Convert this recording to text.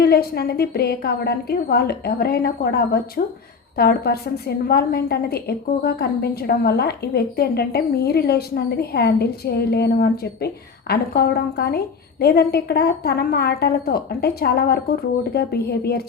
Relation అనేది break అవ్వడానికి వాళ్ళు ఎవరైనా కూడా అవ్వచ్చు. Third persons involvement అనేది ఎక్కువగా కనిపించడం వల్ల ఈ వ్యక్తి ఏంటంటే మీ రిలేషన్ అనేది హ్యాండిల్ చేయలేను అని చెప్పి అనుకోవడం కానీ, లేదంటే ఇక్కడ తన మాటలతో అంటే చాలా వరకు రూడ్గా బిహేవియర్.